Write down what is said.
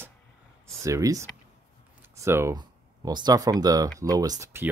series. So we'll start from the lowest PR.